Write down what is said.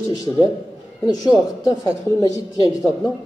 ئىشلىگەن. يەنى شۇ ۋاقىتتا فەتھۇل مەجىد دېگەن كىتابنىڭ.